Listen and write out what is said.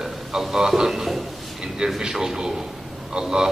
Allah'ın indirmiş olduğu, Allah'ın.